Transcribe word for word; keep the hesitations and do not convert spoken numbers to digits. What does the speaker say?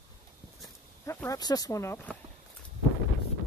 That wraps this one up.